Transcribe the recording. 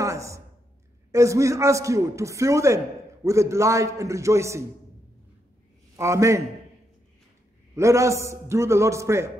Us as we ask you to fill them with a delight and rejoicing. Amen. Let us do the Lord's Prayer.